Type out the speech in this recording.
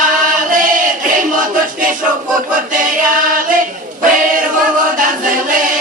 Три моточки шовку потеряли, первого да.